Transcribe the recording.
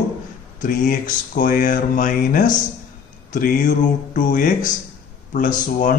3x square minus 3 root 2x plus 1.